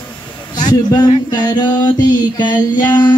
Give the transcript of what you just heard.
శుభం కరోతి కళ్యాణం.